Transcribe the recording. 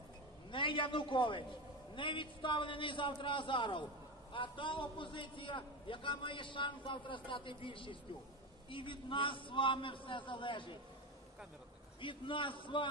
Не Янукович, не відставлений завтра Азаров, а та опозиція, яка має шанс завтра стати більшістю. І від нас з вами все залежить. Від нас з вами.